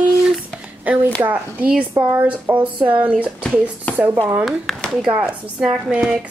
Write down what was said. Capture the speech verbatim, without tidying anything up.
And we got these bars also, and these taste so bomb. We got some snack mix.